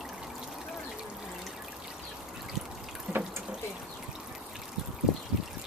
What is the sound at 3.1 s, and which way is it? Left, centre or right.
Water tap, centre.